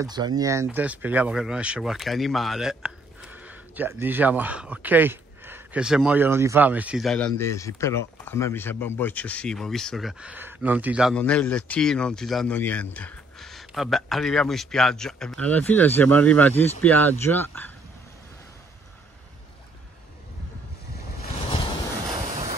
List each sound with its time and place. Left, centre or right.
0.0 s speech: centre
22.3 s vehicle: right